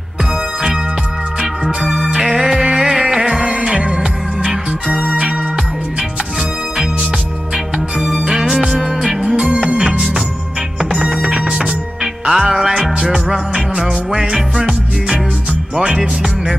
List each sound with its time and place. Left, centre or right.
1.8 s music: centre; by 5.3 s right
8.0 s music: centre
15.7 s music: centre